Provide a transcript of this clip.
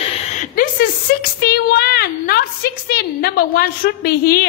This is 61, not 16. Number one should be here.